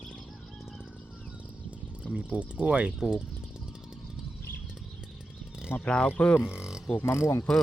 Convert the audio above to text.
ก็มีปลูกกล้วยปลูก มะพร้าวเพิ่มปลูกมะม่วงเพิ่ม